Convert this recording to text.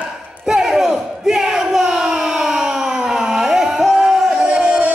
Perros de Agua. ¡Eso!